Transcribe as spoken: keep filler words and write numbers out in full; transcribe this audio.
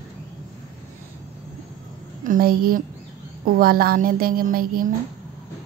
Maggi उबाल आने देंगे मैगी में।